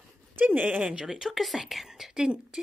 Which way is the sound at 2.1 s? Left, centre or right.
Right.